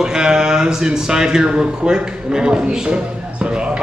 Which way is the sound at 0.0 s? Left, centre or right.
Centre.